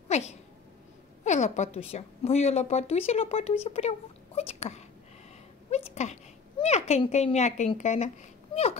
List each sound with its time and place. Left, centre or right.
0.1 s a woman's voice: left
4.4 s whispering: left
5.7 s a sound: left
6.6 s speech: left